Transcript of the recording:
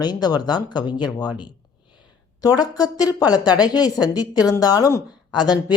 நுழைந்தவர்தான் கவிஞர் வாலி. தொடக்கத்தில் பல தடைகளை சந்தித்திருந்தாலும் அதன்.